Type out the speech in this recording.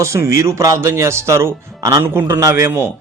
వీరు ప్రార్థన చేస్తారు అని అనుకుంటున్నావేమో.